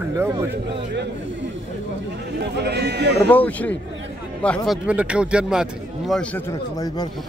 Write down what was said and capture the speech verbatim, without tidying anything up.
لا أربعة وعشرين. الله يحفظ منك وديان ماتي. الله يسترك، الله يبارك.